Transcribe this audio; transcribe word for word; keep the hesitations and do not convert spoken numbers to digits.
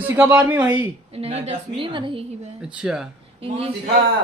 शिखा बारहवीं में ही? नहीं, दसवीं में रही ही बहन। अच्छा। इंग्लिश।